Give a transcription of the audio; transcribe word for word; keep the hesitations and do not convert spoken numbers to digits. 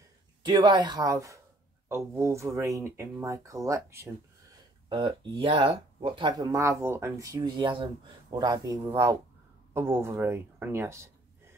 Do I have a Wolverine in my collection? Uh, yeah. What type of Marvel enthusiasm would I be without a Wolverine? And yes,